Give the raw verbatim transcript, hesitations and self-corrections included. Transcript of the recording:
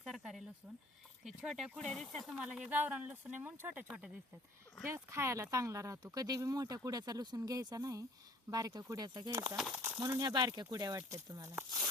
सरकारी लसूण. हे छोट्या कुड्या दिसतात तुम्हाला, हे गावरान लसूण आहे म्हणून छोट्या छोट्या दिसतात. हेच खायला चांगला राहतो. कधी बी मोठ्या कुड्याचा लसूण घ्यायचा नाही, बारक्या कुड्याचा घ्यायचा. म्हणून ह्या बारक्या कुड्या वाटतात तुम्हाला.